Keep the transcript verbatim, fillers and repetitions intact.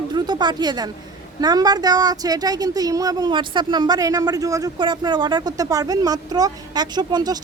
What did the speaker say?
দ্রুত পাঠিয়ে দেন। নাম্বার দেওয়া আছে, এটাই কিন্তু ইমো এবং হোয়াটসঅ্যাপ নাম্বার। এই নাম্বারে যোগাযোগ করে আপনারা অর্ডার করতে পারবেন। মাত্র একশো পঞ্চাশ।